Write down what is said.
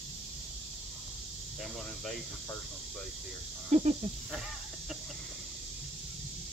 I'm going to invade your personal space here. All right.